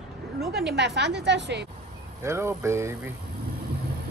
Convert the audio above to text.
如果你买房子在水 Hello, baby.